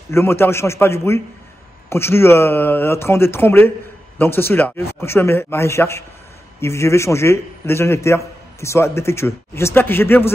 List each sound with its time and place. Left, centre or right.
0.1 s speech: centre